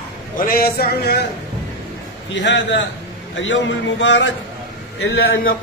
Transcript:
ولا يسعنا في هذا اليوم المبارك إلا أن.